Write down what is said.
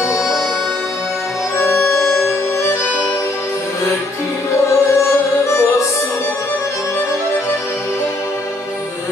Te quiero azul.